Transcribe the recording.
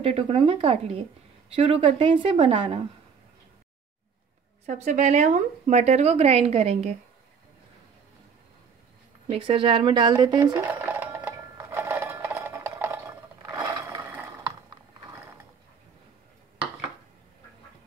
छोटे टुकड़ों में काट लिए। शुरू करते हैं इसे बनाना। सबसे पहले हम मटर को ग्राइंड करेंगे। मिक्सर जार में डाल देते हैं इसे।